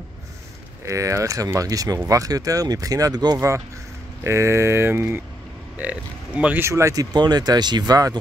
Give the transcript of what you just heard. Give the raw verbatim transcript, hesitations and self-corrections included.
הרכב מרגיש מרווח יותר. מבחינת גובה, הוא מרגיש אולי טיפונת הישיבה.